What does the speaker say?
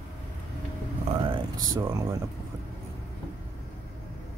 Alright, so I'm going to put.